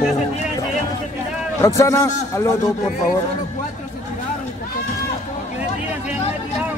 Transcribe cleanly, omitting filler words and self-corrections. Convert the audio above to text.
Roxana, al otro, por favor.